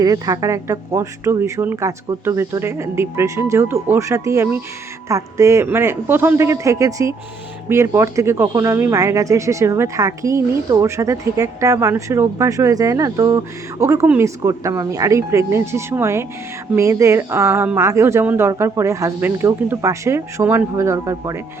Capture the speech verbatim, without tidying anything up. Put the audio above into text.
ছেড়ে থাকার একটা কষ্ট ভীষণ কাজ করতো ভেতরে, ডিপ্রেশন। যেহেতু ওর সাথেই আমি থাকতে মানে প্রথম থেকে থেকেছি, বিয়ের পর থেকে কখনো আমি মায়ের কাছে এসে সেভাবে থাকিই নি, তো ওর সাথে থেকে একটা মানুষের অভ্যাস হয়ে যায় না, তো ওকে খুব মিস করতাম আমি। আর এই প্রেগনেন্সির সময়ে মেয়েদের মাকেও যেমন দরকার পড়ে, হাজব্যান্ডকেও কিন্তু পাশে সমানভাবে দরকার পড়ে।